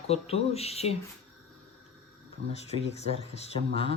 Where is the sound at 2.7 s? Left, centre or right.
Centre.